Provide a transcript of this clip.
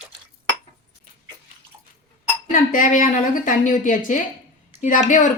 நம்ம தேவையான அளவுக்கு தண்ணி ஊற்றியாச்சு. இது அப்படியே ஒரு